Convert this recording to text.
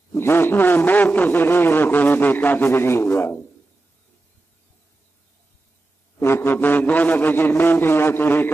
Gesù è molto severo con i peccati di lingua. Ecco, perdona facilmente gli altri peccati.